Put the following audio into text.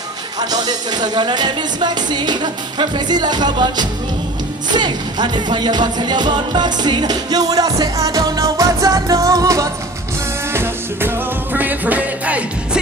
I know this little girl, her name is Maxine. Her face is like a bunch. Sing! And if I ever tell you about Maxine, you would have said I don't know what I know, but for real, for real, hey.